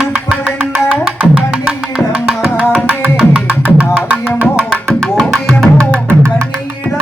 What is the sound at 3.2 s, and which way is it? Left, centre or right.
Music, centre.